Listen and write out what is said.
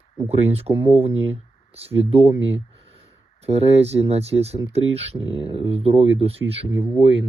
Українськомовні, свідомі, тверезі, націєцентричні, здорові, досвідчені воїни.